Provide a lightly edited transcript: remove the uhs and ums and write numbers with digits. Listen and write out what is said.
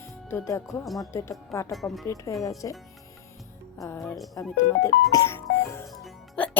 তো দেখো আমার তো এটা কাটা কমপ্লিট হয়ে গেছে। আর আমি তোমাদের